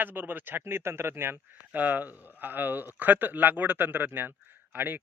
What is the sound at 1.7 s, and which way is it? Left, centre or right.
Speech, right.